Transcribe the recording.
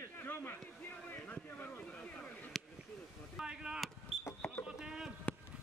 Тёма, на те ворота. Игра! Работаем!